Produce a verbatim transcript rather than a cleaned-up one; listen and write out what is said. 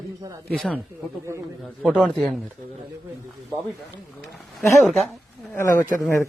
తీసాను ఫోటో అంటే తీయండి మీరు. ఏ, ఊరికా ఎలా వచ్చేది మీద.